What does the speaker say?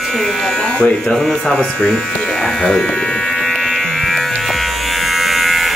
Wait, doesn't this have a screen? Yeah. Hell yeah.